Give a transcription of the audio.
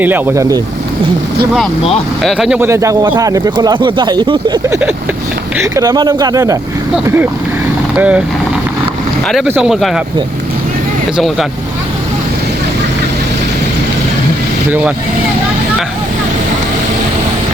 นี่แล้วว่าซั่นดิ ทีมงานบ่ เออ เขายังบ่ได้จักว่าประธานนี่เป็นคนลาวคนไทยอยู่ ขนาดมานำกันนั่นน่ะ เออ อ่ะ เดี๋ยวไปส่งเพิ่นก่อนครับ นี่ ไปส่งเพิ่นก่อน ไปส่งก่อน อ่ะ